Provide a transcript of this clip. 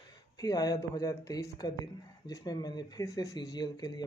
फिर आया 2023 का दिन, जिसमें मैंने फिर से CGL के लिए।